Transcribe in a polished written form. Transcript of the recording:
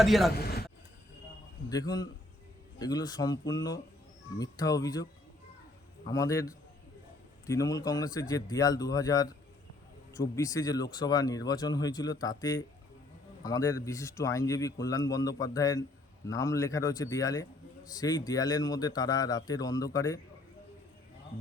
দিয়ে রাখবো। দেখুন, এগুলো সম্পূর্ণ মিথ্যা অভিযোগ। আমাদের তৃণমূল কংগ্রেসের যে দেয়াল 2024-এ যে লোকসভা নির্বাচন হয়েছিল, তাতে আমাদের বিশিষ্ট আইনজীবী কল্যাণ বন্দ্যোপাধ্যায়ের নাম লেখা রয়েছে দেয়ালে। সেই দেয়ালের মধ্যে তারা রাতের অন্ধকারে।